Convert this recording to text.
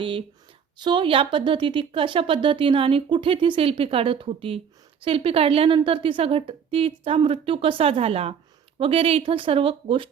So या पद्धती ती कशा पद्धतीनं आणि कुठे ती सेल्फी काढत होती, सेल्फी काढल्यानंतर तिचा मृत्यू कसा झाला वगैरे इथं सर्व गोष्टी.